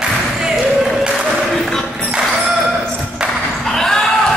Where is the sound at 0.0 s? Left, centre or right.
Centre.